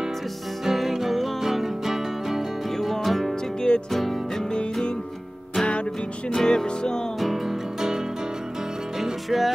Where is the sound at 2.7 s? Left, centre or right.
Centre.